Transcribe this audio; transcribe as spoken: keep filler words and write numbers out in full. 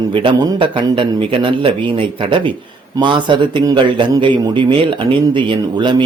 விடமுண்ட கண்டன் மிக நல்ல வீணை தடவி மாசறு திங்கள் கங்கை முடிமேல் அணிந்து என் உளமே.